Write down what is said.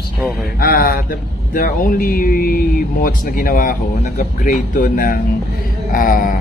The only mods na ginawa ko, nag-upgrade to ng